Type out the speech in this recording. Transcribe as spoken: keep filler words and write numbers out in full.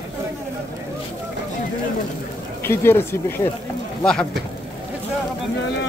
كي داير سي؟ بخير، الله يحفظك.